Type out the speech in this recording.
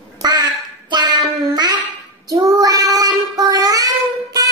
Pak Camat jualan kolang.